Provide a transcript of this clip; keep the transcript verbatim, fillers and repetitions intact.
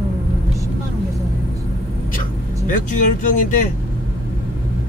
십만 원 계산해야지. 맥주 열 병인데.